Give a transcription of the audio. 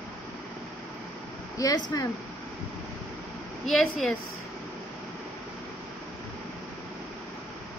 Yes, ma'am. Yes, yes.